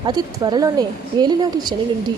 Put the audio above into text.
అతి త్వరలోనే ఏలినాటి శని నుండి.